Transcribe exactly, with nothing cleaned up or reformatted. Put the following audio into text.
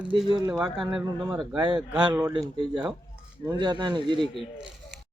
દીજો એટલે વાંકાનેરનું તમારે ગાયે ઘા લોડિંગ થઈ જાય હો, મૂંઝાતાની જીરી કઈ.